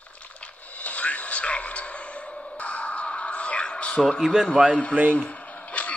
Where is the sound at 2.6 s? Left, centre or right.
Left.